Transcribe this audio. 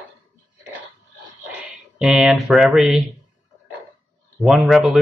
And for every one revolution,